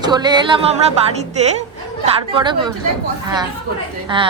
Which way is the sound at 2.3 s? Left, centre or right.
Centre.